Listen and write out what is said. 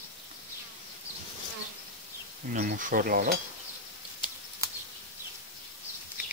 Punem ușor la loc.